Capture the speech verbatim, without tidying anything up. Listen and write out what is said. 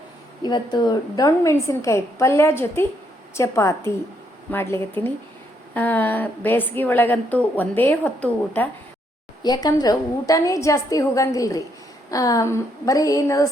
ಇವತ್ತು ಡೊಣ್ ಮೆಣಸಿನ್ಕಾಯಿ ಪಲ್ಯ ಜೊತೆ ಚಪಾತಿ ಮಾಡ್ಲಿಕತ್ತೀನಿ. ಬೇಸಿಗೆ ಒಳಗಂತೂ ಒಂದೇ ಹೊತ್ತು ಊಟ, ಯಾಕಂದ್ರೆ ಊಟನೇ ಜಾಸ್ತಿ ಹೋಗಂಗಿಲ್ಲ ರೀ. ಬರೀ ಏನದು.